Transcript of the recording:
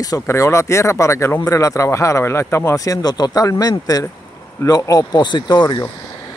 Hizo, creó la tierra para que el hombre la trabajara, ¿verdad? Estamos haciendo totalmente lo opositorio.